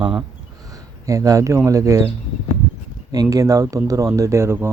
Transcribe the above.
ஏதாச்சும் உங்களுக்கு எங்கே இருந்தாவது தொந்தரவு வந்துகிட்டே இருக்கும்.